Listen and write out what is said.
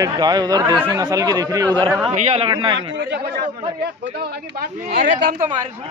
एक गाय उधर देसी नस्ल की दिख रही है उधर। भैया अलग हटना एक मिनट। अरे तुम तो मारे।